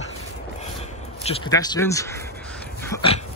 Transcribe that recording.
Just pedestrians.